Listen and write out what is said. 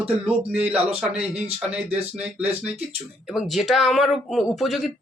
মধ্যে লোভ নেই, লালসা নেই, হিংসা নেই, দেশ নেই, ক্লেশ নেই, কিচ্ছু নেই। এবং যেটা আমার উপযোগী।